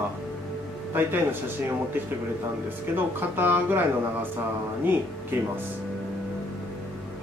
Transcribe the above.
大体の写真を持ってきてくれたんですけど、肩ぐらいの長さに切ります。